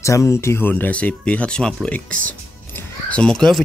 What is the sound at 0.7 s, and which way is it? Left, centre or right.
Speech, left.